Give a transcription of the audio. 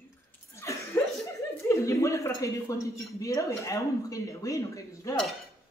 اللي مولف راه كيدير quantité كبيرة ويعاون، وكاين العوين وكاين الزقاو.